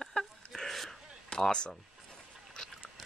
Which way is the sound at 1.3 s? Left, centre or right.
Left.